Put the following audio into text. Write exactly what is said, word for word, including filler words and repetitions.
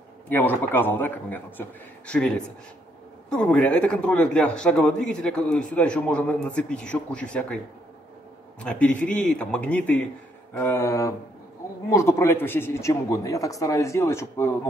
Я уже показывал, да, как у меня там все шевелится. Ну, грубо говоря, это контроллер для шагового двигателя. Сюда еще можно нацепить еще кучу всякой периферии, там, магниты. Э, может управлять вообще чем угодно. Я так стараюсь сделать, чтобы, ну,